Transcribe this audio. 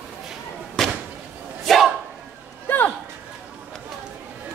Siap. Jalan.